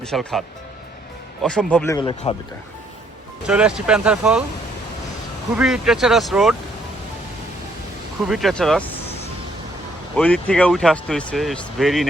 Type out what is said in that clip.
বিশাল খাদ, অসম্ভব লেভেলের খাদ এটা। চলে আসছি প্যান্থার ফল। খুবই ট্রেচারাস রোড, খুবই ট্রেচারাস। ওই দিক থেকে উঠে আসতে হয়েছে। It's very.